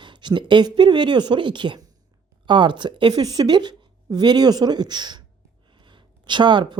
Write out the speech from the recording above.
Şimdi F1 veriyor soru 2 artı F üssü 1 veriyor soru 3 çarpı.